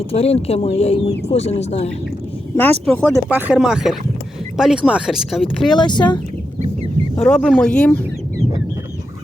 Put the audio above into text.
Тваринки мої, я і мої кози не знаю. Нас проходить пахер-махер. Паліхмахерська відкрилася. Робимо їм.